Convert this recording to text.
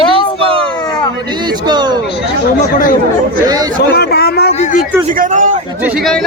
তোমার বাবা মা কি কিচ্ছু শিখায় না? কিচ্ছু শিখায়।